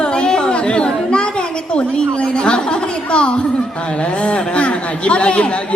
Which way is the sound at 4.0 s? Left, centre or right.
Left.